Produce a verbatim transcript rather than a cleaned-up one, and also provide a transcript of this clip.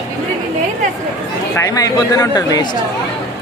Time అయిపోతూనే ఉంటుంది waste.